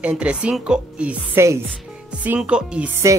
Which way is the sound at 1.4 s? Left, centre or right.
Right.